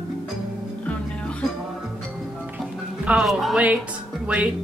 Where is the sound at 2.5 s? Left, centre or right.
Centre.